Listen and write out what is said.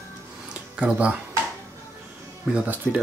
Katsotaan, mitä tästä videosta.